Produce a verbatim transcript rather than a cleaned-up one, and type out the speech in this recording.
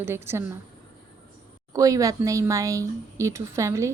দেখছেন না। कोई बात नहीं my YouTube family.